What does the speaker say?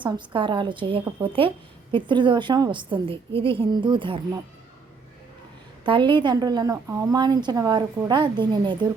సంస్కారాలు చేయకపోతే పితృదోషం వస్తుంది. ఇది హిందూ ధర్మం. తల్లిదండ్రులను అవమానించిన వారు కూడా దీనిని.